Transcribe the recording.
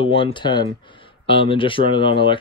110 and just run it on electric.